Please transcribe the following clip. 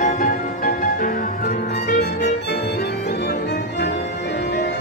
(no speech)